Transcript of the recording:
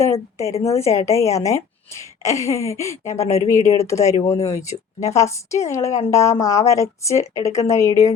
തരുന്നത് ചേട്ടായിയാന്നേ. ഞാൻ പറഞ്ഞു ഒരു വീഡിയോ എടുത്ത് തരുമോ എന്ന് ചോദിച്ചു. പിന്നെ ഫസ്റ്റ് നിങ്ങൾ കണ്ട ആ മാവരച്ച് എടുക്കുന്ന വീഡിയോ.